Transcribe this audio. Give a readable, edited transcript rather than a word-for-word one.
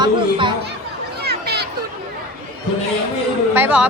ดูอีกครับ คนไหนยังไม่ได้ดู ไปบ่อ